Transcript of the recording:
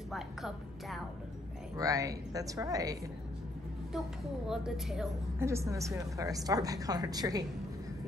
Might come down, right? Right, that's right. Don't pull on the tail. I just noticed we didn't put our star back on our tree.